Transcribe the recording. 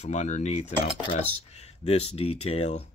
From underneath, and I'll press this detail.